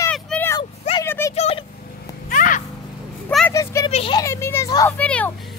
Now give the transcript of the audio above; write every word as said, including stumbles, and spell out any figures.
This video, we're gonna be doing ah! Parker's gonna be hitting me this whole video.